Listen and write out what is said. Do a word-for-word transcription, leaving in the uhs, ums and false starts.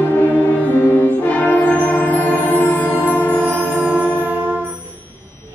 (no speech)